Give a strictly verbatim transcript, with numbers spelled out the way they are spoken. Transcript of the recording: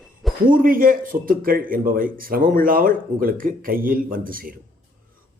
பூர்வீக சொத்துக்கள் என்பவை சிரமமில்லாமல் உங்களுக்கு கையில் வந்து சேரும்.